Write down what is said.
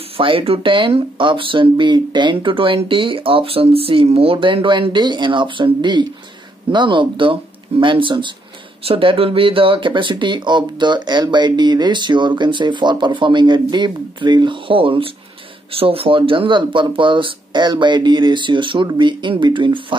5 to 10, option B 10 to 20, option C more than 20, and option D none of the mentions. So that will be the capacity of the L by D ratio, or you can say for performing a deep drill holes. So for general purpose, L by D ratio should be in between 5.